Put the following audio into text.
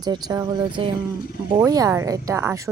যেটা হলো যে বই আর এটা আসল।